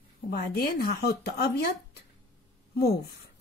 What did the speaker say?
وبعدين هحط أبيض موف.